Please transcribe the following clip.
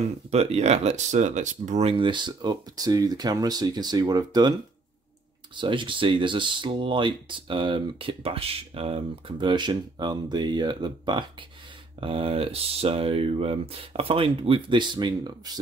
But yeah, let's bring this up to the camera so you can see what I've done. So as you can see, there's a slight kitbash conversion on the back. I find with this, I mean,